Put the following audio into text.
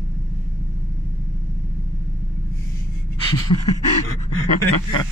(no speech)